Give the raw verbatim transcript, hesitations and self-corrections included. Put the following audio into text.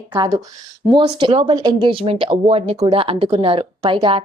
కాదు, most global engagement అవార్డుని కూడా అందుకున్నారు. పైగా.